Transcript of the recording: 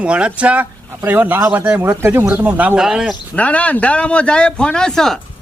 માણસ છે. આપણે એવો ના બતાવે, મુહૂર્ત કરજો, મુહૂર્તમાં ના બોલાય. ના ના, અંધારામાં જાય ફોન છે.